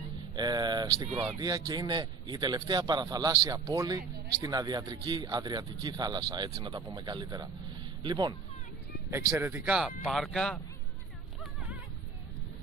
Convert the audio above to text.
Στην Κροατία και είναι η τελευταία παραθαλάσσια πόλη στην Αδριατική θάλασσα, έτσι να τα πούμε καλύτερα. Λοιπόν, εξαιρετικά πάρκα.